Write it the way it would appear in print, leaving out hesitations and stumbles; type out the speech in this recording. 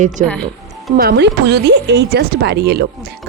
জন্য। মামুনি পুজো দিয়ে এই জাস্ট বাড়ি এলো।